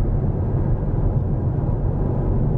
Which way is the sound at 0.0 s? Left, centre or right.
Centre.